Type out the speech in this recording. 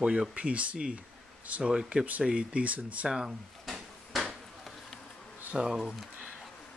For your PC, so it gives a decent sound. So.